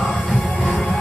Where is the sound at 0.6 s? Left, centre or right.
Left.